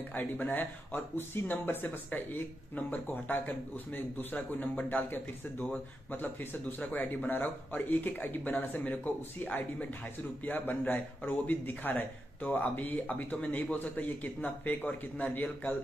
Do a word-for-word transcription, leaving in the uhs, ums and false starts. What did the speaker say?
ID बनाया और उसी नंबर से बस एक नंबर को हटाकर उसमें दूसरा कोई नंबर डाल के फिर से दो मतलब फिर से दूसरा कोई आईडी बना रहा हूँ। और एक एक आईडी बनाने से मेरे को उसी आईडी में ढाई सौ रुपया बन रहा है और वो भी दिखा रहा है। तो अभी अभी तो मैं नहीं बोल सकता ये कितना फेक और कितना रियल। कल।